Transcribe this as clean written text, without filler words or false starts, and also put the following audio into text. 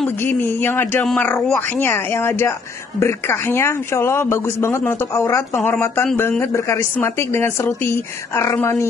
Begini, yang ada marwahnya, yang ada berkahnya, Insya Allah bagus banget, menutup aurat, penghormatan banget, berkarismatik dengan seruti Armani.